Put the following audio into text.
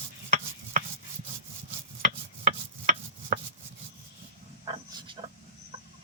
(no speech)